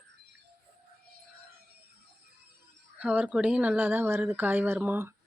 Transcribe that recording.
அவரைக்கொடியும் நல்லா தான் வருது. காய் வருமா?